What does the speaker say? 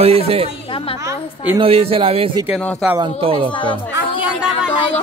Dice, y no dice la Bessie que no estaban todos, pues. Aquí andaba.